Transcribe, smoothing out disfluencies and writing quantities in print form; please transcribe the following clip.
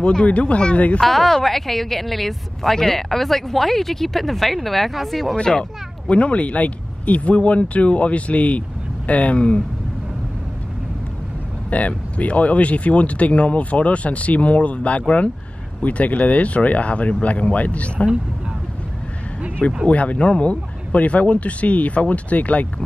What do we do? We have to take a photo. Oh, right, okay, you're getting lilies. I get it. I was like, why did you keep putting the phone in the way? I can't see what we're doing. We normally, like, if we want to, obviously, obviously if you want to take normal photos and see more of the background, we take it like this. Sorry, I have it in black and white this time. We have it normal, but if I want to see, if I want to take like